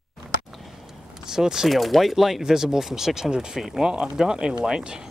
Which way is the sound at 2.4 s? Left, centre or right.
Centre.